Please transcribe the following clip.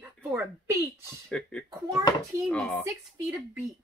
For a beach. Quarantine me 6 feet of beach.